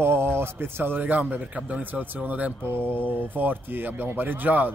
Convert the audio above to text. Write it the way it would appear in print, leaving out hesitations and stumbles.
Ho spezzato le gambe perché abbiamo iniziato il secondo tempo forti e abbiamo pareggiato.